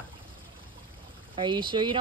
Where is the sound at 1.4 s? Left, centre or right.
Centre.